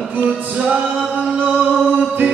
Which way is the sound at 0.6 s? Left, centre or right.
Right.